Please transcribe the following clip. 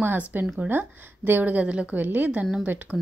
మా హస్బెండ్ కూడా దేవుడి గదిలోకి వెళ్ళి దండం పెట్టుకున్నారు.